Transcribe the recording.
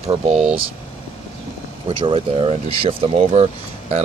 Her bowls, which are right there, and just shift them over. And